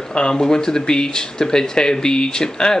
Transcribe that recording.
We went to the beach, to Pattaya Beach, and I had